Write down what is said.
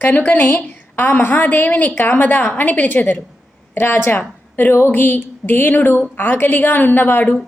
కనుకనే ఆ మహాదేవిని కామద అని పిలిచెదరు. రాజా, రోగి, దీనుడు, ఆకలిగా నున్నవాడు,